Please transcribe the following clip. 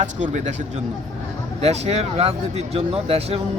কাজ করবে দেশের জন্য, দেশের রাজনীতির জন্য, দেশের।